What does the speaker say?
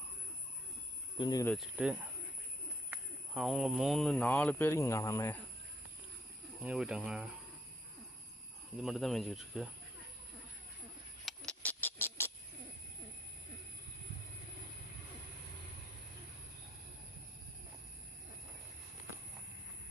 குஞ்சுங்களை வச்சுக்கிட்டு அவங்க 3-4 பேர் இங்கே காணாமே, எங்கே போயிட்டாங்க? இது மட்டும் தான் மேய்ஞ்சிக்கிட்டு இருக்கு.